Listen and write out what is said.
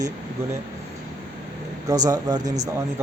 Böyle gaza verdiğinizde ani.